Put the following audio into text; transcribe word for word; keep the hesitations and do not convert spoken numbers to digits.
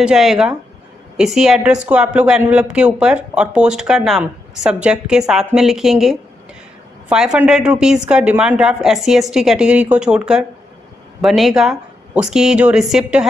जाएगा। इसी एड्रेस को आप लोग एनवलप के ऊपर और पोस्ट का नाम सब्जेक्ट के साथ में लिखेंगे। Five hundred rupees का demand draft S C S T category को छोड़कर बनेगा। उसकी जो रिसिप्ट है।